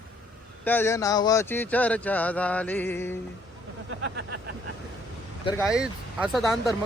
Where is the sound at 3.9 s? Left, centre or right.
Right.